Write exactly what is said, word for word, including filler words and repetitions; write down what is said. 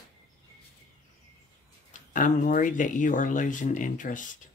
I'm worried that you are losing interest.